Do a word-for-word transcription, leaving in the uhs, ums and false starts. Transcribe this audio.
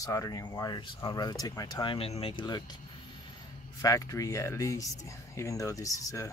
Soldering wires. I'd rather take my time and make it look factory at least, even though this is a